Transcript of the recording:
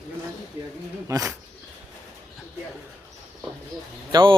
Cov.